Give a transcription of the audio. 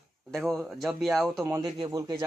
देखो जब भी आओ तो मंदिर के बोल के।